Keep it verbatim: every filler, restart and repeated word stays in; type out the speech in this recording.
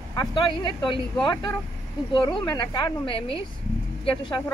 Αυτό είναι το λιγότερο που μπορούμε να κάνουμε εμείς για τους ανθρώπους.